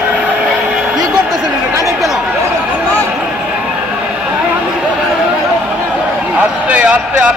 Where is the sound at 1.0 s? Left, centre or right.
Right.